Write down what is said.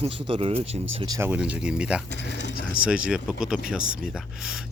수도를 지금 설치하고 있는 중입니다. 자, 저희 집에 벚꽃도 피었습니다.